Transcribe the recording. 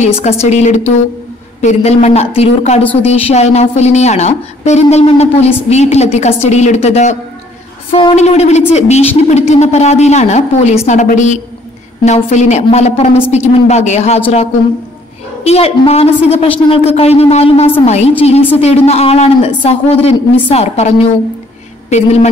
Police കസ്റ്റഡിയിലെടുത്തു. പെരിന്തൽമണ്ണ തിരൂർക്കാട് സ്വദേശിയായ നൌഫലിനെയാണ് Perinthalmanna police വീട്ടിലെത്തി കസ്റ്റഡിയിലെടുത്തത്. ഫോണിലൂടെ വിളിച്ച് ഭീഷണിപ്പെടുത്തിയെന്ന പരാതിയിലാണ് പോലീസ് നടപടി. നൌഫലിനെ മലപ്പുറം എസ്പിക്ക് മുൻപാകെ ഹാജരാക്കും. ഇയാൾ മാനസിക പ്രശ്നങ്ങൾക്ക് കഴിഞ്ഞ 4 മാസമായി ചികിത്സ തേടുന്ന ആളാണെന്ന് സഹോദരൻ നിസാർ പറഞ്ഞു. പെരിന്തൽമണ്ണ.